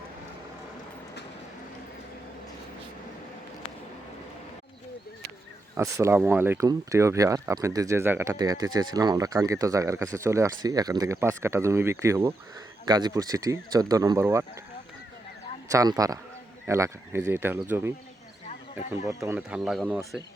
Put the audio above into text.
আসসালামু আলাইকুম প্রিয় ভিউয়ার, আপনাদের যে জায়গাটা দেখাতে চেয়েছিলাম আমরা কাঙ্ক্ষিত জায়গার কাছে চলে আসছি। এখান থেকে 5 কাঠা জমি বিক্রি হবো, গাজীপুর সিটি 14 নম্বর ওয়ার্ড, চানপাড়া এলাকা। এই যে এটা হলো জমি, এখন বর্তমানে ধান লাগানো আছে।